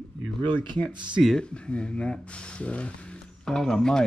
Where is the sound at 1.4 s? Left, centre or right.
Centre.